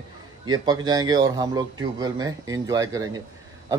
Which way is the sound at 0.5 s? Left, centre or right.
Centre.